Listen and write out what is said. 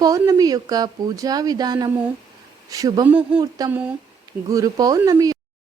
పౌర్ణమి యొక్క పూజా విధానము, శుభముహూర్తము, గురు పౌర్ణమి.